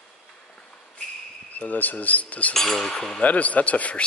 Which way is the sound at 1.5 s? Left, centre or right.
Left.